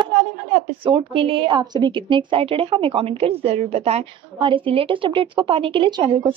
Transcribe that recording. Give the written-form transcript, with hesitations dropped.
आने वाले एपिसोड के लिए आप सभी कितने एक्साइटेड हैं, हमें कमेंट कर ज़रूर बताएं और ऐसी लेटेस्ट अपडेट्स को पाने के लिए चैनल को।